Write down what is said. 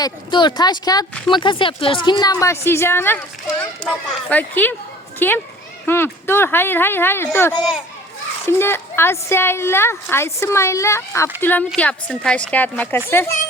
Evet dur, taş kağıt makas yapıyoruz. Kimden başlayacağını? Bakayım. Kim? Hı, dur, hayır hayır hayır, dur. Şimdi Asya ile Aysima ile Abdülhamit yapsın taş kağıt makası.